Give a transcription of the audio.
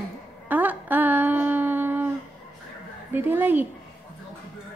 Ah, ah. Dede lagi.